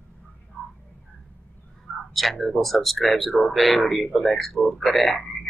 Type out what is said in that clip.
Channel को subscribe ज़रूर करें, वीडियो को लाइक ज़रूर करें।